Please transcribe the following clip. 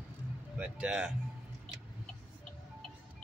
But